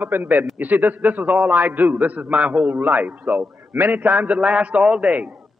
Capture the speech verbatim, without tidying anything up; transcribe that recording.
Up in bed. You see, this, this is all I do. This is my whole life. So many times it lasts all day.